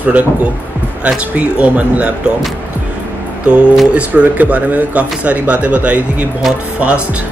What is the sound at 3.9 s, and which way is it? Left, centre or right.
Speech, right.